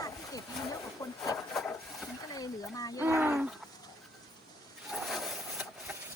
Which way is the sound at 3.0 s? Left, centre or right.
Centre.